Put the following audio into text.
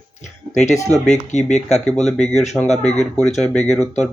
তো এটাই ছিল বেগ কি, বেগ কাকে বলে, বেগের সংজ্ঞা, বেগের পরিচয়, বেগের উত্তর।